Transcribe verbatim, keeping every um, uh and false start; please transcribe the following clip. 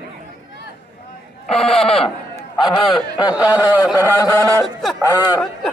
Cameraman अॼु ڪوستان प्रदान थियनि ऐं।